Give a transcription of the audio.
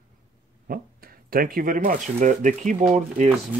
Well, thank you very much. The keyboard is